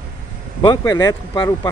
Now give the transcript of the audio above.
Banco elétrico para o